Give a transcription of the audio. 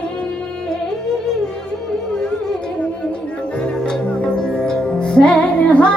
Fan.